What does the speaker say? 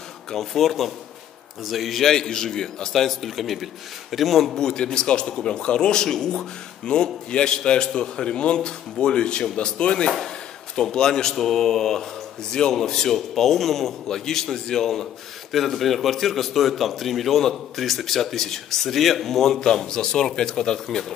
Комфортно. Заезжай и живи. Останется только мебель. Ремонт будет, я бы не сказал, что такой прям хороший, ух, но я считаю, что ремонт более чем достойный. В том плане, что сделано все по-умному, логично сделано. Эта, например, квартирка стоит там 3 миллиона 350 тысяч с ремонтом за 45 квадратных метров.